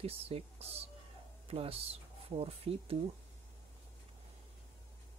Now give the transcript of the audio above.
6 plus 4V2.